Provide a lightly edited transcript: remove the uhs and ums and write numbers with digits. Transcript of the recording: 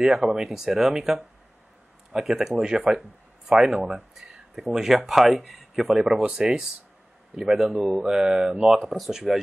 Acabamento em cerâmica. Aqui a tecnologia Fi não, né? Tecnologia Pi que eu falei para vocês. Ele vai dando nota para sua atividade.